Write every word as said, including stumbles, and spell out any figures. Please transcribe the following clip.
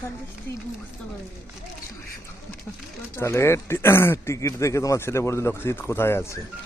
তাহলে টিকিট দেখে তোমার ছেলে বলে দিল সিট কোথায় আছে।